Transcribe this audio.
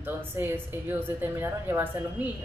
Entonces ellos determinaron llevarse a los niños.